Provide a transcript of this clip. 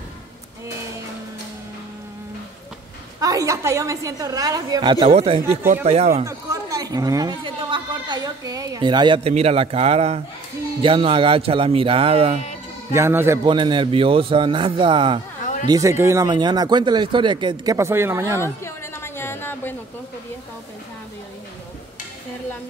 Ay, hasta yo me siento rara. Fíjate. Hasta vos te sentís corta ya, va. Corta, me siento más corta yo que ella. Mira, ya te mira la cara, ya no agacha la mirada, ya no se pone nerviosa, nada. Dice que hoy en la mañana, cuéntale la historia, ¿qué pasó hoy en la mañana? Que hoy en la mañana, bueno, todos estos días he estado pensando, yo dije yo, ser la